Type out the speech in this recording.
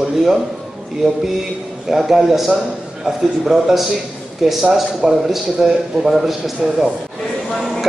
Σχολείων, οι οποίοι αγκάλιασαν αυτή την πρόταση και εσάς που παρευρίσκεστε εδώ.